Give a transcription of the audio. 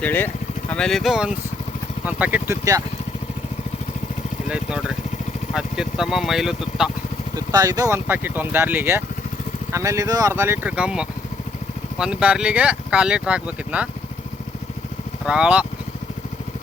ಅಂತೇಳಿ. ಆಮೇಲೆ ಇದು ಒಂದು ಒಂದು ಪ್ಯಾಕೆಟ್ ತುತ್ಯ ಇಲ್ಲ ಐತೆ ನೋಡ್ರಿ, ಅತ್ಯುತ್ತಮ ಮೈಲು ತುತ್ತ. ತುತ್ತ ಇದು ಒಂದು ಪ್ಯಾಕೆಟ್ ಒಂದು ಬ್ಯಾರ್ಲಿಗೆ. ಆಮೇಲೆ ಇದು ಅರ್ಧ ಲೀಟ್ರ್ ಗಮ್ಮು, ಒಂದು ಬ್ಯಾರ್ಲಿಗೆ ಕಾಲು ಲೀಟ್ರ್ ಹಾಕ್ಬೇಕಿದ್ನ ರಾಳ.